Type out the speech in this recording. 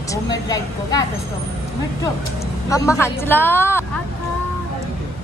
Homemade राइडको क्या त्यस्तो मिठो। अब म खान्छु ल।